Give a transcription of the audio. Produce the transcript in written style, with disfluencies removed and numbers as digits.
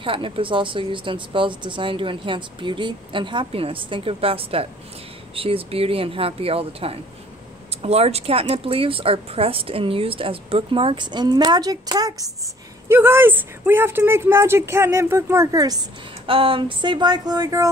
Catnip is also used in spells designed to enhance beauty and happiness. Think of Bastet. She is beauty and happy all the time. Large catnip leaves are pressed and used as bookmarks in magic texts. You guys, we have to make magic catnip bookmarkers. Say bye, Chloe girl.